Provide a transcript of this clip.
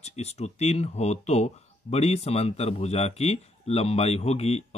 is to 3 हो तो बड़ी समांतर भुजा की लंबाई होगी।